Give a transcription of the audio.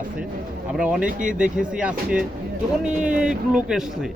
আছে। আমরা অনেকেই দেখেছি আজকে অনেক লোক এসছে।